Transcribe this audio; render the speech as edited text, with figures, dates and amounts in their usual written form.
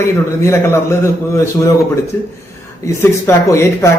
ഇറങ്ങിയിട്ടുണ്ട്, നീല കളറിൽ ശൂലമൊക്കെ പിടിച്ച് ഈ 6 പാക്കോ 8 പാക്കോ.